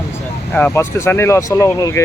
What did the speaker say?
First சென்னையில் வர சொல்ல உங்களுக்கு.